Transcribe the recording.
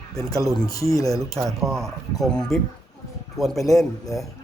เป็นกระหลุ่นขี้เลยลูกชายพ่อกลมบิ๊บ ชวนไปเล่นนะ